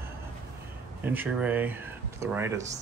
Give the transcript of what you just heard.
Entryway to the right is